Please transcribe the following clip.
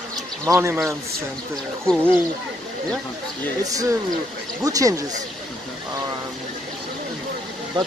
Monuments and Khurul. Yeah, it's good changes. But.